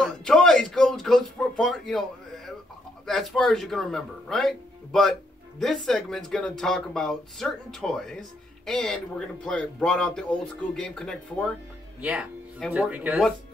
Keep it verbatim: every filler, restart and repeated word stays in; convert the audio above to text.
Toys goes goes for far, you know, as far as you can remember, right? But this segment's gonna talk about certain toys, and we're gonna play. Brought out the old school game Connect Four. Yeah. And we're, because what's